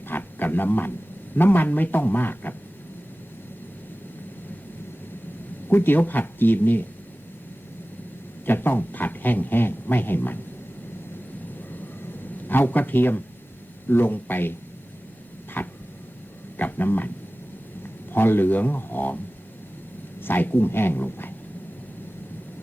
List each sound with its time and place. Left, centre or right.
0.1 s a sound: left
1.4 s speech: left
5.6 s speech: left
8.4 s speech: left
12.5 s speech: left
15.6 s a sound: left
16.6 s dog: left
17.8 s a man's voice: left
20.2 s speech: left